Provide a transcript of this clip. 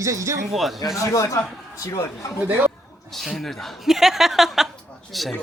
행복하지. 지루하지. 지루하지. 진짜 힘들다. 진짜 힘들다.